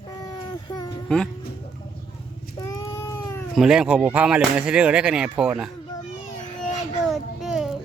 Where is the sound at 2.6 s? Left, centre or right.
Centre.